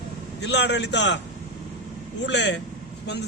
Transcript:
ಜಿಲ್ಲಾಡಳಿತ ಕೂಡಲೇ ಸ್ಪಂದಿಸಿ.